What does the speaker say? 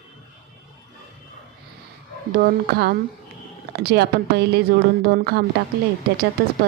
दोन खांब जे आपण पहिले जोडून दोन खांब टाकले त्याच्यातच.